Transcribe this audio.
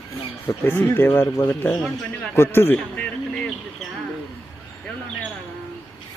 இப்போ பேசிக்கிட்டே வரும்போதுட்ட கொத்துது. அந்த இடத்துலயே இருந்துச்சா? எவ்வளோ நேரம் ஆகும்?